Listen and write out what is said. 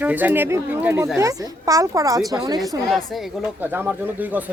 এটা হচ্ছে নেভি ব্লুর মধ্যে পাল করা আছে, অনেক সুন্দর। আছে। এগুলো জামার জন্য 2 গজ।